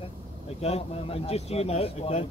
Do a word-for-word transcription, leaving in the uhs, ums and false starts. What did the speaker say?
Okay, and just so you know, okay.